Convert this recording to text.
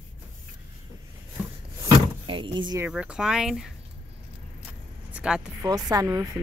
Very easy to recline. It's got the full sunroof in